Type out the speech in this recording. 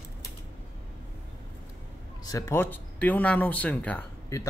Se poch ti un nanu sengka i